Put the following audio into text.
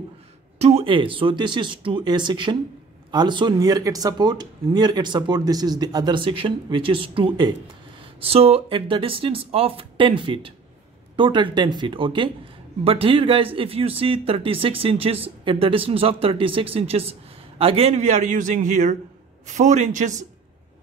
2A. So this is 2A section, also near its support, near its support this is the other section, which is 2A. So at the distance of 10 feet, total 10 feet, okay. But here guys, if you see 36 inches, at the distance of 36 inches, again we are using here 4 inches.